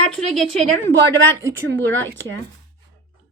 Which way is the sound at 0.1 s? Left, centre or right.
Centre.